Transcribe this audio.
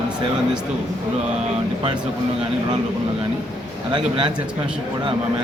సేవ అందిస్తూ డిపాజిట్స్ రూపంలో కానీ, రుణాల రూపంలో కానీ, అలాగే బ్రాంచ్ ఎక్స్పాన్షన్ కూడా మా.